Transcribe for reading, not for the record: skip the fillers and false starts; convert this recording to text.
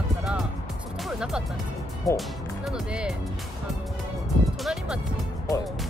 ったらソフトボールなかったんですよ。なので隣町の